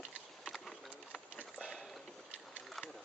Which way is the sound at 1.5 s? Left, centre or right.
Left.